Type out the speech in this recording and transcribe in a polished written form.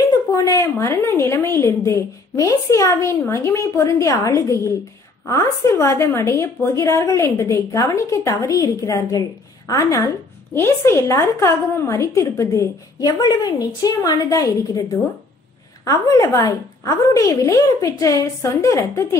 போன மரண நிலைமையிலிருந்து மேசியாவின் மகிமை பொருந்திய ஆளுகையில் ஆசிர்வாதம் அடைய போகிறார்கள் என்பதை கவனிக்க தவறி இருக்கிறார்கள். ஆனால் இயேசு எல்லாருக்காகவும் மரித்திருப்பது எவ்வளவு நிச்சயமானதா இருக்கிறதோ அவ்வளவாய் அவருடைய விலையேற பெற்ற சொந்த இரத்தத்தை.